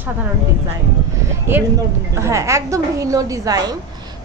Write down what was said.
সাধারণ ডিজাইন এর, হ্যাঁ, একদম ভিন্ন ডিজাইন।